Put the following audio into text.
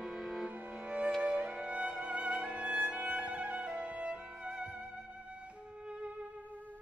(no speech)